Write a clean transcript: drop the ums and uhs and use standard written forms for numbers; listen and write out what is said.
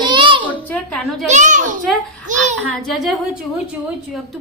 করছে কেন, যা যা করছে। হ্যাঁ, যা যা হয়েছে হয়েছে হয়েছে একটু।